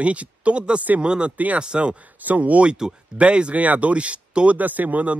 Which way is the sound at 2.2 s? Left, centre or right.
Right.